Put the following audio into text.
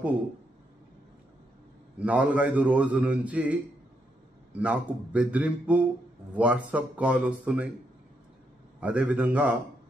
4-5 రోజు నుంచి నాకు బెదిరింపు వాట్సాప్ కాల్ వస్తున్నాయి. అదేవిధంగా.